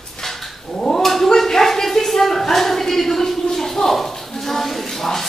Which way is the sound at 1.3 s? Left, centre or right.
Centre.